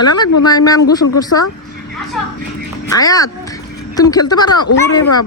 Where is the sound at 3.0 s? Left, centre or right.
Centre.